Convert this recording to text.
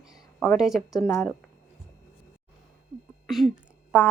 ఒకటే చెప్తున్నారు.